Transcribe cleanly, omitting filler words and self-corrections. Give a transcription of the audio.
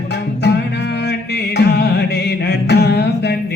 தானே நானே நன்னாம் தன்னே.